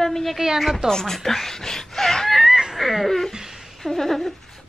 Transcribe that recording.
La niña que ya no toma.